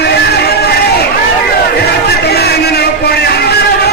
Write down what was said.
புரட்சி தமிழர் அண்ணன் எடப்பாடியார்.